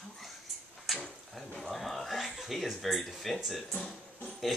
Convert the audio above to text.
Oh, mama. He is very defensive.